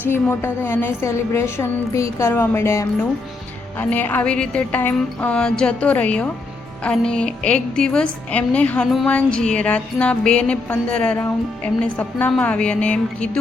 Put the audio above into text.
મોટા થયા અને સેલિબ્રેશન બી કરવા માંડ્યા એમનું. અને આવી રીતે ટાઈમ જતો રહ્યો અને એક દિવસ એમને હનુમાનજીએ રાતના 2:15 અરાઉન્ડ એમને સપનામાં આવી અને એમ કીધું.